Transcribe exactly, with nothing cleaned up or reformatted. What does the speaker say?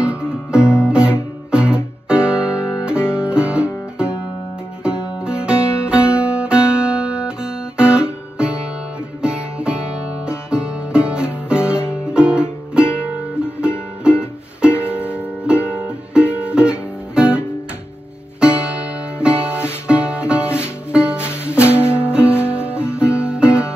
(no speech)